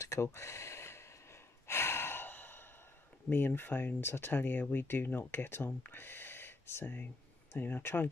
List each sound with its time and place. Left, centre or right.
0.0 s a sound: left
1.7 s gasp: left
3.3 s speech: left